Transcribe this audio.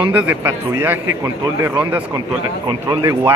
Rondas de patrullaje, control de rondas, control de guardia.